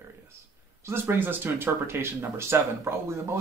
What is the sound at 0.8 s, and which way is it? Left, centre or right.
Speech, right.